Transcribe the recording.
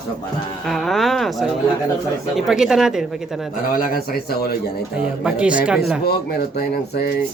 So, para So wala ka ng sakit sa ulo. Ipakita natin, ipakita natin. Para wala kang sakit sa ulo dyan. Ito. Ayan, Meron tayong paki-scan lang. Facebook, meron tayo ng sa